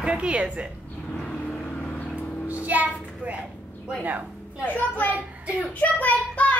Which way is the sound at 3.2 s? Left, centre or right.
Right.